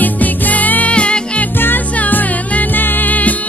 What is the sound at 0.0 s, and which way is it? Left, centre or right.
Music, left.